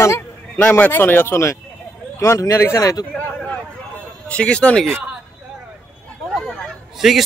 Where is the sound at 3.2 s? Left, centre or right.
Centre.